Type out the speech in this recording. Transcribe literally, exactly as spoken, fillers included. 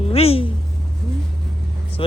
ย